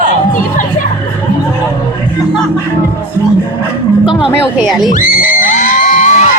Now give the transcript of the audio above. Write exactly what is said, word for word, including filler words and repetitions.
กล้องเราไม่โอเคอะลี่